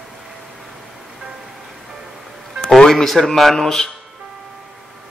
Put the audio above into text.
Hoy, mis hermanos,